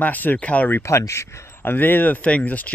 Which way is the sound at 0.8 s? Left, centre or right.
Left.